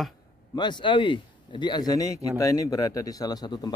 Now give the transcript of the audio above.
Mas Awi, jadi Azani, kita ini berada di salah satu tempat.